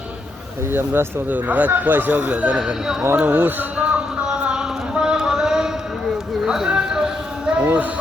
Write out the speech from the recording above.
এই যে আমরা রাস্তার মধ্যে রাত পয়সা ওগুলো জানো কেন অন হুশ হুশ।